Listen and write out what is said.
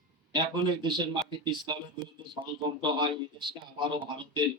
এখন এই দেশের মাটিতে ইসলামের বিরুদ্ধে ষড়যন্ত্র হয়, এই দেশকে আবারও ভারতের।